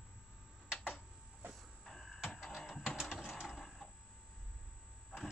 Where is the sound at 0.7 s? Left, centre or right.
Right.